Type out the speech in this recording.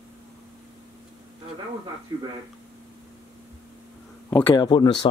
That one's not too bad. Okay, I'll put it aside.